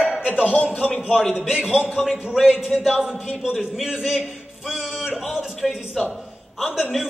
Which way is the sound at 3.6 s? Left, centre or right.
Centre.